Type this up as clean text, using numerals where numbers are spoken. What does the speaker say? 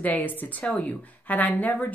Today is to tell you, had I never